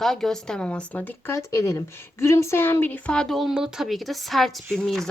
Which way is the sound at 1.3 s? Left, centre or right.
Left.